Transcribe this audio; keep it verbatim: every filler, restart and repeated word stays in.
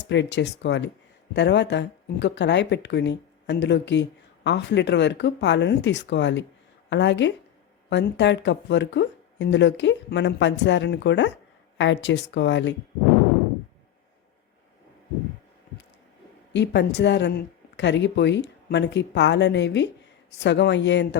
Spread చేసుకోవాలి. తర్వాత ఇంకో కళాయి పెట్టుకుని అందులోకి హాఫ్ లీటర్ వరకు పాలను తీసుకోవాలి. అలాగే one third cup వరకు ఇందులోకి మనం పంచదారను కూడా యాడ్ చేసుకోవాలి. ఈ పంచదార కరిగిపోయి మనకి పాలు అనేవి సగం అయ్యేంత.